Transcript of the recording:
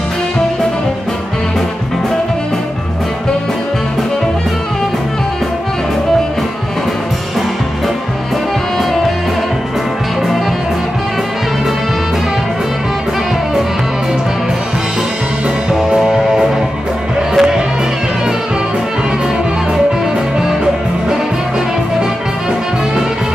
(no speech)